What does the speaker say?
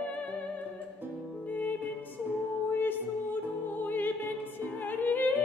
Nemen suoi sono i pensieri.